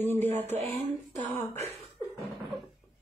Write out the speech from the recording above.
Nyindir Ratu Entok.